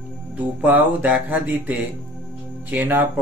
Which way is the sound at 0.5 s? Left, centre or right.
Right.